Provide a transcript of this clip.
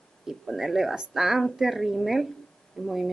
Y ponerle bastante rímel. El movimiento.